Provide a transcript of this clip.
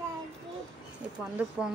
இப்போ வந்து